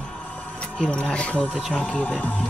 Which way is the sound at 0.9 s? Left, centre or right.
Left.